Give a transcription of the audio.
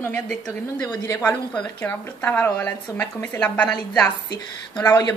Mi ha detto che non devo dire qualunque perché è una brutta parola, insomma è come se la banalizzassi, non la voglio.